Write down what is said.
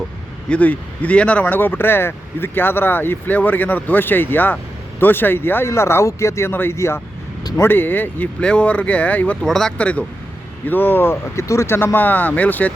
ಇದು ಇದು ಏನಾರ ಒಣಗೋಗ್ಬಿಟ್ರೆ ಇದಕ್ಕೆ ಯಾವ್ದಾರ ಈ ಫ್ಲೇವರ್ಗೆ ಏನಾರು ದೋಷ ಇದೆಯಾ? ಇಲ್ಲ ರಾಹುಕೇತು ಏನಾರ ಇದೆಯಾ? ನೋಡಿ, ಈ ಫ್ಲೇವರ್ಗೆ ಇವತ್ತು ಒಡೆದಾಕ್ತಾರೆ. ಇದು ಕಿತ್ತೂರು ಚೆನ್ನಮ್ಮ ಮೇಲು ಸೇತುವೆ.